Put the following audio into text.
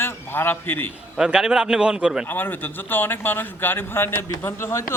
ভাড়া ফ্রি, গাড়ি ভাড়া আপনি বহন করবেন। আমার ভেতর যত অনেক মানুষ গাড়ি ভাড়া নিয়ে বিভ্রান্ত হয় তো।